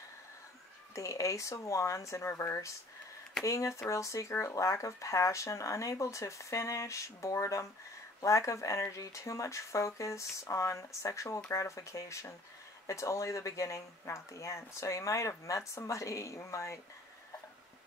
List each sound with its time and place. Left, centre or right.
0.9 s speech: left
3.4 s speech: left